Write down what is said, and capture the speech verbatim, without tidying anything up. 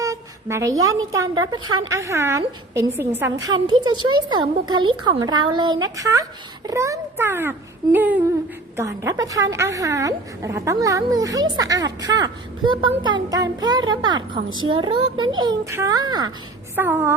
ๆ มารยาทในการรับประทานอาหาร เป็นสิ่งสำคัญที่จะช่วยเสริมบุคลิกของเราเลยนะคะ เริ่มจาก หนึ่ง. ก่อนรับประทานอาหาร เราต้องล้างมือให้สะอาดค่ะ เพื่อป้องกันการแพร่ระบาดของเชื้อโรคนั่นเองค่ะ สอง.